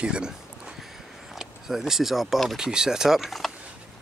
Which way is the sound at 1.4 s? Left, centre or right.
Centre.